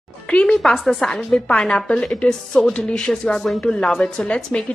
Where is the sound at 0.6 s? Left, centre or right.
Centre.